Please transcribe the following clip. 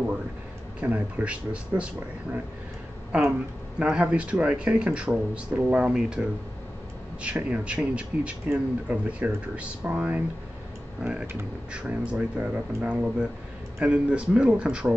Can I push this this way, right? Now I have these two IK controls that allow me to change each end of the character's spine. Right? I can even translate that up and down a little bit. And then this middle control